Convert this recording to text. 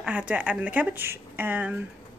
I have to add in the cabbage and